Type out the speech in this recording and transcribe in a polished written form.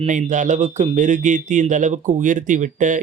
என்னை இந்த அளவுக்கு மெருகேத்தி இந்த அளவுக்கு உயர்த்தி விட்ட.